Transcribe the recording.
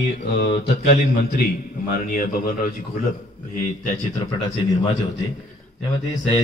तत्कालीन मंत्री माननीय बबनरावजी घोलप हे त्या चित्रपटाचे निर्माते होते. त्यामध्ये सयाजी.